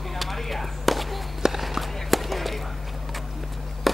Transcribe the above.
María.